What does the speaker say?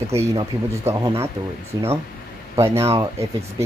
You know, people just go home afterwards, you know? But now, if it's been